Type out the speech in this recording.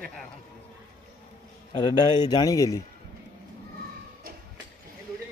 અરે એ જાણી ગયેલી.